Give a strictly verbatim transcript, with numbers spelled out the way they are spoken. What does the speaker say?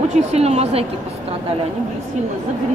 Очень сильно мозаики пострадали, они были сильно загрязнены.